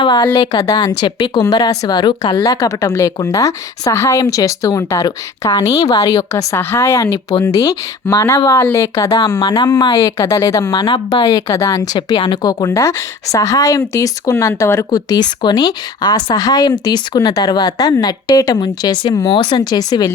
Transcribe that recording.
వాళ్ళే కదా అని చెప్పి కుంభరాశి వారు కల్లా కపటం లేకుండా సహాయం చేస్తూ ఉంటారు. కానీ వారి యొక్క సహాయాన్ని పొంది మన వాళ్ళే కదా, మనమ్మాయే కదా, లేదా మన అబ్బాయే కదా అని చెప్పి అనుకోకుండా సహాయం తీసుకున్నంత వరకు తీసుకొని ఆ సహాయం తీసుకున్న తర్వాత నట్టేట ముంచేసి మోసం చేసి వెళ్ళి.